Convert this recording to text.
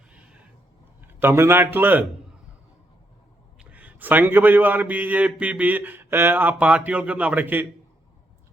തമിഴ്നാട്ടിൽ സംഘപരിവാർ, BJP, ആ പാർട്ടികൾക്കൊന്നും അവിടേക്ക്.